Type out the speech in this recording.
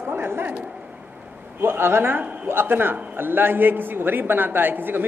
कौन है? अल्लाह है। वो अगना वो अकना, अल्लाह ही है, किसी को गरीब बनाता है, किसी को अमीर।